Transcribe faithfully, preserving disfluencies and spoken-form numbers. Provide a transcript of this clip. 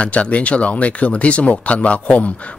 จัดเลี้ยงฉลองในคืนวันที่ สิบหก ธันวาคม